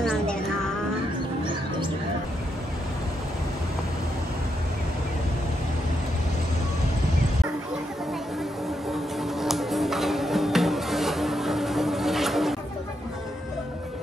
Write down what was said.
なんだよな。